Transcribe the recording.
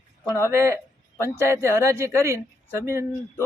પણ હવે પંચાયતે હરાજી કરીને જમીન.